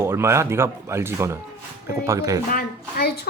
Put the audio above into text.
얼마야? 네가 알지 이거는. 100 곱하기 100. 만. 아니, 천.